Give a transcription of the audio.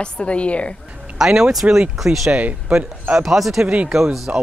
Rest of the year. I know it's really cliche, but positivity goes a